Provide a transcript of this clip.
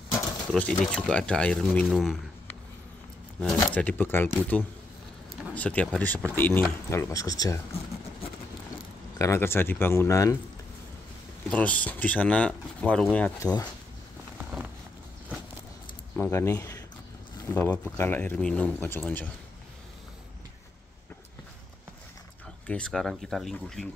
Terus ini juga ada air minum. Nah, jadi bekalku tuh setiap hari seperti ini kalau pas kerja. Karena kerja di bangunan, terus di sana warungnya ada, makanya bawa bekal air minum konco-konco. Oke, sekarang kita lingguh-lingguh.